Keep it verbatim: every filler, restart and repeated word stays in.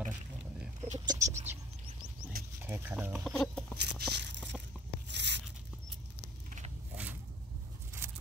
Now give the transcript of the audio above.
ایتھے کھلو۔